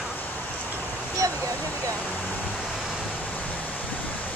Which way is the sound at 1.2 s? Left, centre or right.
Right.